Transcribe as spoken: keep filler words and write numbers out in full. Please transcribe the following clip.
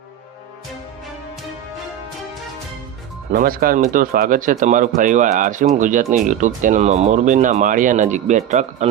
નમસ્કાર મિત્રો, સ્વાગત છે તમારું ફરીવાર આરસીએમ ગુજરાતની યુટ્યુબ ચેનલમાં. મોરબીના માળિયા નજીક બે ટ્રક અને